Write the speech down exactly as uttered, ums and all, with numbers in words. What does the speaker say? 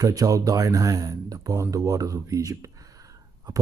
Stretch out thine hand upon the waters of Egypt,